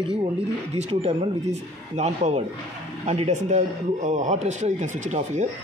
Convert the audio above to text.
Give only these two terminals which is non-powered, and it doesn't have hot resistor. You can switch it off here.